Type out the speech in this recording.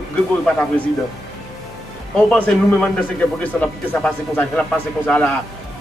Gregory pa ta prezidan? An ou panse nou menm anndan sektè pwotestan n ap kite sa pase konsa, jan l ap pase konsa la a?